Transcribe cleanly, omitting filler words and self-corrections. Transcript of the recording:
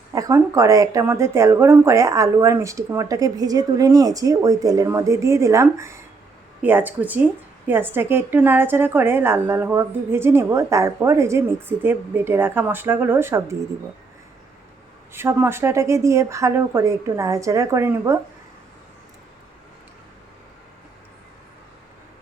এখন কড়াই একটার মধ্যে তেল গরম করে আলু আর মিষ্টি কুমড়টাকে ভেজে তুলে নিয়েছি। ওই তেলের মধ্যে দিয়ে দিলাম পেঁয়াজ কুচি। পেঁয়াজটাকে একটু নাড়াচাড়া করে লাল লাল হওয়া অবধি ভেজে নেব। তারপর এই যে মিক্সিতে বেটে রাখা মশলাগুলো সব দিয়ে দিব। সব মশলাটাকে দিয়ে ভালো করে একটু নাড়াচাড়া করে নেব।